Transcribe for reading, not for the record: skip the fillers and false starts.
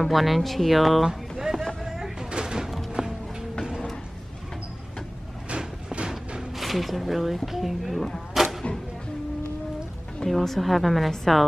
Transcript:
1-inch heel. These are really cute. They also have them in a